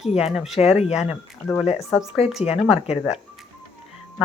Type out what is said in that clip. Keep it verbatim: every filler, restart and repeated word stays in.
ചെയ്യാനും ഷെയർ ചെയ്യാനും അതുപോലെ സബ്സ്ക്രൈബ് ചെയ്യാനും മറക്കരുത്.